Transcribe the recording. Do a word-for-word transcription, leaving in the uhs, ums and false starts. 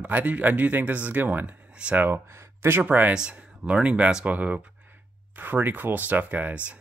I do, I do think this is a good one. So Fisher-Price, learning basketball hoop, pretty cool stuff, guys.